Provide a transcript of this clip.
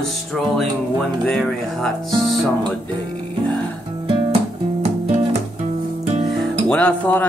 Strolling one very hot summer day when I thought